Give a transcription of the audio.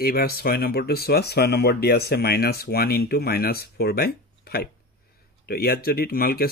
এইবাৰ 6 নম্বৰটো চোৱা। 6 নম্বৰ দিয়া আছে -1 into -4 by 5। তো ইয়াত যদি তোমালোকে